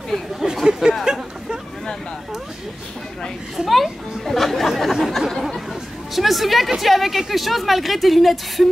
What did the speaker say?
C'est bon? Je me souviens que tu avais quelque chose malgré tes lunettes fumées.